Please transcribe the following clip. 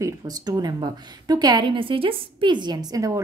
Speed post 2 number. To carry messages, pigeons. In the